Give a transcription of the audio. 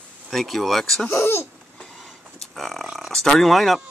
Thank you, Alexa. Starting lineup.